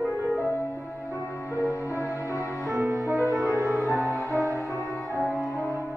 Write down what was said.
(no speech)